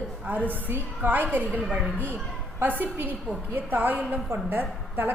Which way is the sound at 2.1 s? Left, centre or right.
Centre.